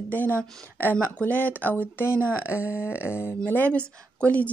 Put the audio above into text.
ادانا مأكولات أو ادانا ملابس، كل دي.